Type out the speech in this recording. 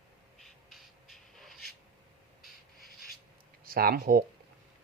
36